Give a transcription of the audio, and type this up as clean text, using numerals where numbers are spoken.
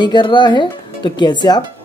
नहीं कर रहा है तो कैसे आप